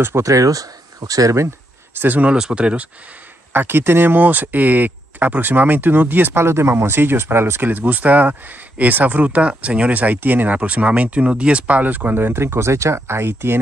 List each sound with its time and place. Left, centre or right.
0.0 s speech: right
2.0 s speech: right
2.3 s speech: centre
3.5 s speech: right